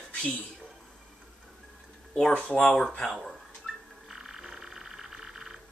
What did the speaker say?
Or Flower Power.